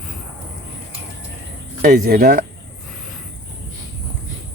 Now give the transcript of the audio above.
এই যে এটা।